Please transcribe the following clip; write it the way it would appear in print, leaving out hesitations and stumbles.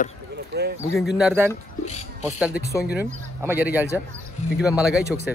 Bugün günlerden hosteldeki son günüm ama geri geleceğim. Çünkü ben Malaga'yı çok seviyorum.